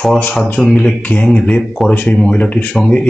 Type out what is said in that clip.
6-7 জন মিলে gang rape করে সেই মহিলাটির সঙ্গে।